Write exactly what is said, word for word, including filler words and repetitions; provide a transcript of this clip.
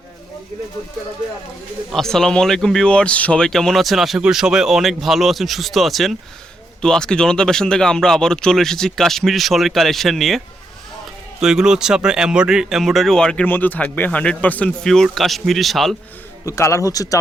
আসসালামু আলাইকুম ভিউয়ার্স, সবাই কেমন আছেন? আশা করি সবাই অনেক ভালো আছেন, সুস্থ আছেন। তো আজকে জনতা ফ্যাশন থেকে আমরা আবারও চলে এসেছি কাশ্মীরি শলের কালেকশন নিয়ে। তো এগুলো হচ্ছে আপনার এমব্রয়ডারি এমব্রয়ডারি ওয়ার্কের মধ্যে থাকবে, hundred percent pure Kashmiri শাল। তো কালার হচ্ছে চার।